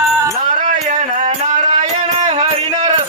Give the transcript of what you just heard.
Narayana Narayana Hari.